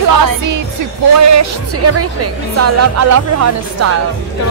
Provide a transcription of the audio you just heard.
Classy to boyish to everything. So I love Rihanna's style.